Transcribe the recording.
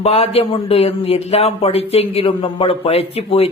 സമ്പാദ്യമുണ്ട് എന്ന് എല്ലാം പഠിച്ചെങ്കിലും നമ്മൾ പയച്ചുപോയി.